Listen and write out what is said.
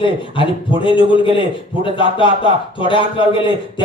आणि पुढे निघून गेले. पुढे जाता आता थोड्या अंतरावर गेले.